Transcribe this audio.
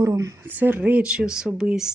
Це речі особисті.